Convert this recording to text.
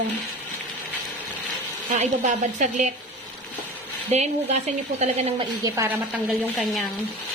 Ibababad saglit. Then, hugasan niyo po talaga ng maigi para matanggal yung kanyang